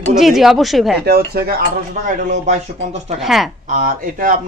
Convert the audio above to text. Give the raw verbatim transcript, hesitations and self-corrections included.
জি জি অবশ্যই ভাই। এটা হচ্ছে আঠারোশো টাকা, এটা হলো বাইশশো পঞ্চাশ টাকা। হ্যাঁ। আর এটা।